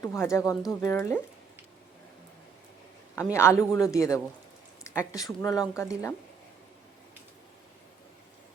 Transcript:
একটু ভাজা গন্ধ বেরোলে আমি আলুগুলো দিয়ে দেবো। একটা শুকনো লঙ্কা দিলাম।